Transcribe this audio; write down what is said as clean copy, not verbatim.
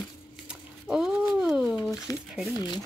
Oh, she's pretty.